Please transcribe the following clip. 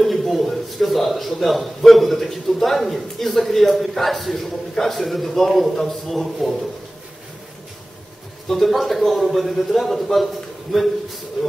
Були сказати, що нам виведе такі-то дані і закриє аплікацію, щоб аплікація не додавала там свого коду. То тепер такого робити не треба, тепер ми